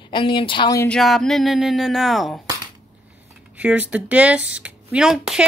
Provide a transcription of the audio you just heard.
And the Italian Job. No, no, no, no, no. Here's the disc. We don't care.